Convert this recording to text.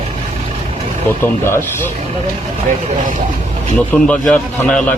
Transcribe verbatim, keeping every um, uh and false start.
গৌতম দাস, নতুন বাজার থানা এলাকা।